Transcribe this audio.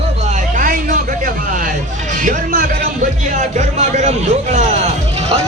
ભાઈ, કાંઈ ન ઘટે ભાઈ. ગરમા ગરમ ભજીયા, ગરમા ગરમ ઢોકળા.